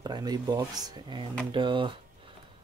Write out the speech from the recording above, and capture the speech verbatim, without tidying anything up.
Primary box, and uh,